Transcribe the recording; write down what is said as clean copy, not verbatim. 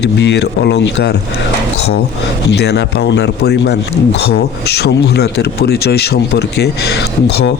বিয়ের অলঙ্কার, খ. দেনা পাওনার পরিমাণ, ঘ. শম্ভুনাথের পরিচয় সম্পর্কে, ঘ.